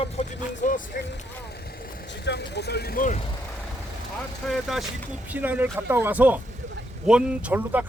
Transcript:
터지면서 생 지장 보살님을 마차에다 싣고 피난을 갔다 와서 원절로다.